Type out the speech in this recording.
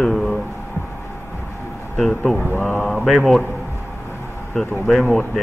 Từ tủ B1, từ tủ B1.